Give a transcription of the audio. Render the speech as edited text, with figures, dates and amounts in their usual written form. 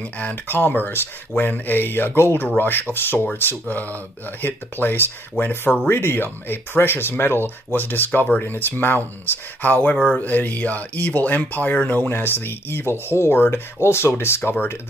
And commerce when a gold rush of sorts hit the place when Feridium, a precious metal, was discovered in its mountains. However, the evil empire known as the Evil Horde also discovered